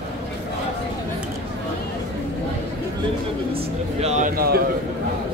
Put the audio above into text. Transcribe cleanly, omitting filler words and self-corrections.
Yeah, I know.